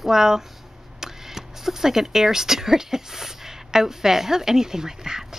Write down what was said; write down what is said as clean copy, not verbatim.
Well, this looks like an air stewardess outfit. I love anything like that.